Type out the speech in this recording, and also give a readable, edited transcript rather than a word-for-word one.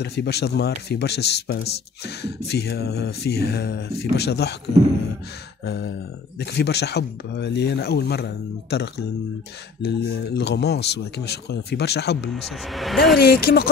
في برشا ضمار، في برشا suspense، فيه برشا ضحك، لكن في برشا حب، اللي أنا أول مرة نتطرق لل romance، كيما في برشا حب المسلسل. دوري كما.